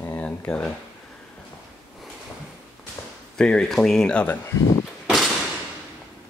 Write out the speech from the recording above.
And got a very clean oven.